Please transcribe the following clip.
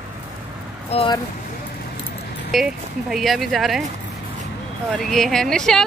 और ये भैया भी जा रहे हैं और ये है निशाल।